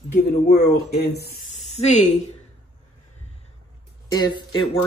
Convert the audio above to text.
Give it a whirl and see if it works.